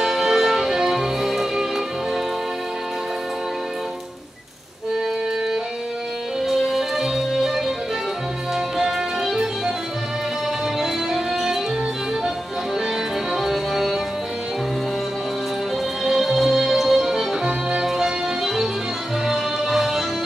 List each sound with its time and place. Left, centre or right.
0.0 s music: centre
6.4 s music: centre
10.8 s music: centre
13.3 s music: centre
16.0 s music: centre
17.5 s music: centre
17.8 s music: centre